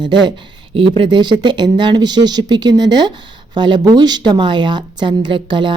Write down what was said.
ഈ പ്രദേശത്തെ എന്താണ് വിശേഷിപ്പിക്കുന്നത്? ഫലഭൂയിഷ്ടമായ ചന്ദ്രക്കല.